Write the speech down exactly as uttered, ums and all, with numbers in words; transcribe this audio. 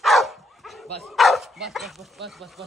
बस बस बस बस बस बस।